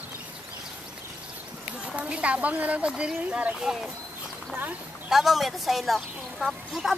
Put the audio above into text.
Tabang na lang pa diri. Naragi. Tabang mo ito sa ilo.